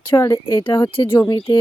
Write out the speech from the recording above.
আর এটা হচ্ছে জমিতে।